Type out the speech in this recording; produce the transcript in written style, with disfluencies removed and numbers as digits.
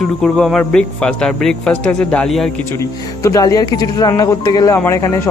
শুরু করবো আমার ব্রেকফাস্ট। আর ব্রেকফাস্টে আছে ডালিয়ার খিচুড়ি। তো ডালিয়ার খিচুড়িটা রান্না করতে গেলে আমার এখানে।